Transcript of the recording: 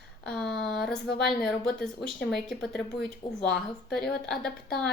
Розвивальної роботи з учнями, які потребують уваги в період адаптації.